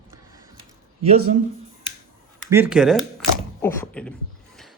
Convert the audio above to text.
Yazın bir kere, of elim.